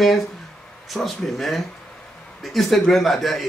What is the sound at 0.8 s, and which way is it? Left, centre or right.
A man's voice, centre.